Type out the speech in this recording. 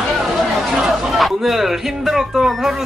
오늘 힘들었던 하루.